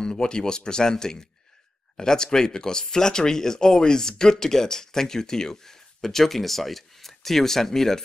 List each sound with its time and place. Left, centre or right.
0.0 s speech: left